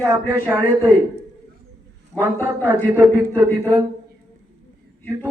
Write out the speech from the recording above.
आपल्या शाळेत आहे. म्हणतात ना, जिथं पिकतं तिथं.